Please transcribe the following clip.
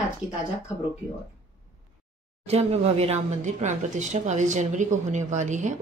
आज की ताजा खबरों की ओर। अयोध्या में भव्य राम मंदिर प्राण प्रतिष्ठा 22 जनवरी को होने वाली है।